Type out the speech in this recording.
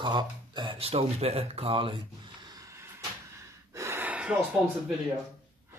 Stones Bitter, Carling. It's not a sponsored video.